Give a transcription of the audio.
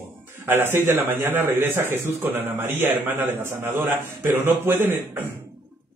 A las 6 de la mañana regresa Jesús con Ana María, hermana de la sanadora, pero no pueden.